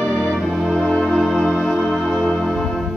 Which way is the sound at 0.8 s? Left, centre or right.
Centre.